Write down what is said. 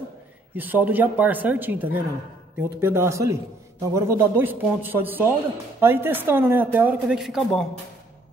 E soldo de apar certinho, tá vendo? Tem outro pedaço ali. Então agora eu vou dar dois pontos só de solda, aí testando, né? Até a hora que eu ver que fica bom.